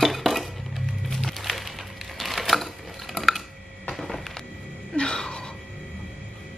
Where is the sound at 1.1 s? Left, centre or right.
Centre.